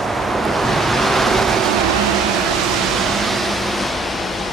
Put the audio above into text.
(no speech)